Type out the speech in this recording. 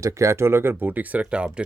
এটা ক্যাটালগের বুটিক্সের একটা আপডেট।